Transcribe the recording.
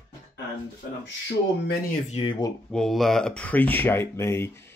And I'm sure many of you will appreciate me.